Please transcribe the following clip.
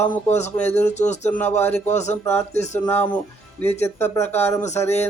కోసం ఎదురు చూస్తున్న వారి కోసం ప్రార్థిస్తున్నాము. నీ చిత్త ప్రకారం సరైన.